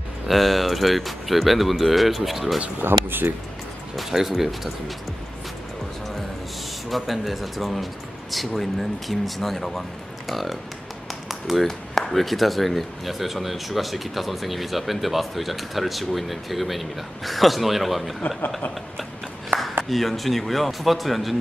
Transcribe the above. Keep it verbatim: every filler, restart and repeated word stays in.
네, 저희 저희 밴드분들 소개시키도록 하겠습니다. 한 분씩 자기소개 부탁드립니다. 그리고 저는 슈가밴드에서 드럼을 치고 있는 김진원이라고 합니다. 아유, 우리 우리 기타 선생님. 안녕하세요. 저는 슈가씨 기타 선생님이자 밴드 마스터이자 기타를 치고 있는 개그맨입니다. 박진원이라고 합니다. 이연준이고요. 투바투 연준.